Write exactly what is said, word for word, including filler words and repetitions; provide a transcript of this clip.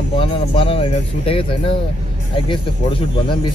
बनाना बनाना होइन, सुतेकै छैन। I guess त्यो फोटोसुट भन्दा पनि बेसी।